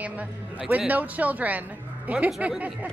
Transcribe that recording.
With no children. Gwen was right with me.